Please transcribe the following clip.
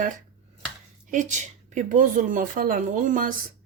Hiç bir bozulma falan olmaz.